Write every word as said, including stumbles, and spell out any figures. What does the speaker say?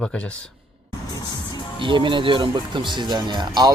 Bakacağız. Yemin ediyorum bıktım sizden ya. Al.